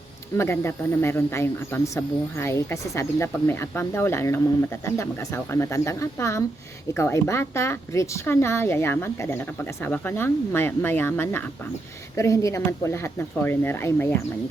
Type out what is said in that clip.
Maganda pa na mayroon tayong apam sa buhay. Kasi sabi nila pag may apam daw, lalo ng mga matatanda, mag-asawa ka matandang apam, ikaw ay bata, rich ka na, yayaman ka, dahil kapag asawa ka ng mayaman na apam. Pero hindi naman po lahat na foreigner ay mayaman.